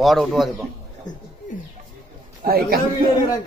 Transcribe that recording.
ஓட விட்டு உதைப்பான்.